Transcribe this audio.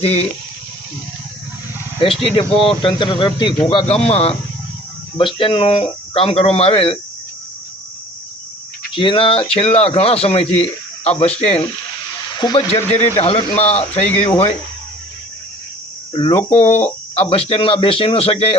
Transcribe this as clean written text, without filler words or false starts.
થી ST depot તંત્ર તરફથી ઘોઘા ગામમાં બસ સ્ટેન્ડનું કામ કરવામાં આવેલ, જેના છેલ્લા ઘણા સમયથી આ બસ સ્ટેન્ડ ખૂબ જ જર્જરિત હાલતમાં થઈ ગયું હોય, લોકો આ બસ સ્ટેન્ડમાં બેસી ન શકે.